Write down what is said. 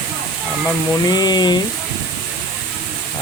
আমার মনি।